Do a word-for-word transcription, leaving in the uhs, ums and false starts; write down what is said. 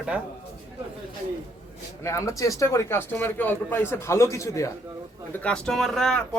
এটা মানে আমরা চেষ্টা করি কাস্টমারকে অল্প প্রাইসে ভালো কিছু দেওয়া, কিন্তু কাস্টমাররা।